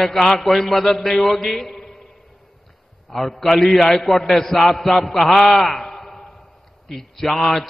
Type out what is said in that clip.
कहा कोई मदद नहीं होगी और कल ही हाईकोर्ट ने साफ साफ कहा कि जांच।